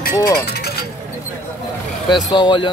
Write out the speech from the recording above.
Boa. Pessoal olhando.